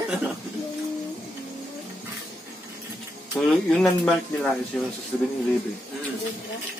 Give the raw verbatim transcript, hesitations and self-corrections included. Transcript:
So, yung landmark nila is yung sa seven eleven. Mm.